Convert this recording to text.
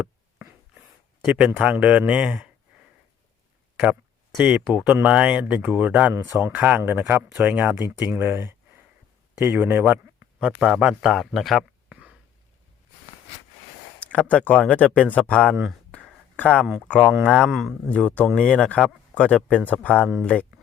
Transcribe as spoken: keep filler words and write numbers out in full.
ที่เป็นทางเดินนี้ กับที่ปลูกต้นไม้อยู่ด้านสองข้างเลยนะครับ สวยงามจริง ๆ เลย ที่อยู่ในวัดวัดป่าบ้านตาดนะครับ ครับแต่ก่อนก็จะเป็นสะพานข้ามคลองน้ำอยู่ตรงนี้นะครับ ก็จะเป็นสะพานเหล็ก